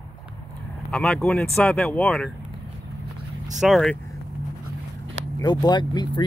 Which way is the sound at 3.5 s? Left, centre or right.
Centre.